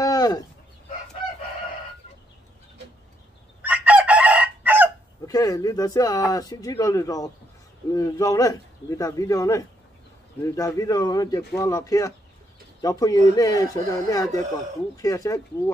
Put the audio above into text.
Ok, lý đó sẽ xin chỉ rồi rồi rồi này, lý ta video này, lý ta video nó chỉ qua là kia, cho朋友呢，现在呢在搞股票些股。